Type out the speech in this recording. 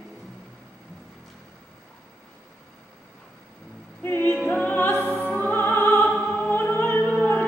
E da sapore.